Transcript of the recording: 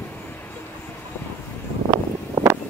(no speech)